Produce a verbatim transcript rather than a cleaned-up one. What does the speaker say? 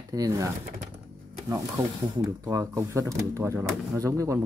Thế nên là nó cũng không không không được to, công suất nó không được to cho lắm. Nó giống cái con.